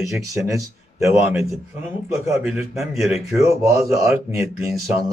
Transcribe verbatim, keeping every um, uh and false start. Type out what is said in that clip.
Edecekseniz devam edin. Şunu mutlaka belirtmem gerekiyor. Bazı art niyetli insanlar